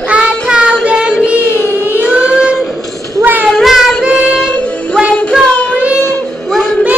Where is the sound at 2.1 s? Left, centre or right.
Centre.